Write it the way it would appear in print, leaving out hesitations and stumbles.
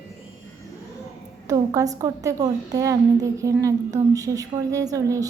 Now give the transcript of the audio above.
তো কাজ করতে করতে আমি দেখেন একদম শেষ পর্যায়ে চলে।